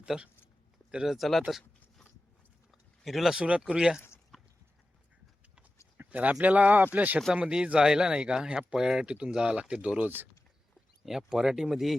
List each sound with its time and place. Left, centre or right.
0.0 s speech: centre
1.1 s speech: centre
3.3 s speech: centre
4.3 s clip-clop: centre
6.0 s a sound: right
6.4 s speech: right
7.3 s speech: centre
11.0 s speech: centre